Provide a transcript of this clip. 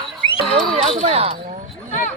ఎవరు యాసమయ్య?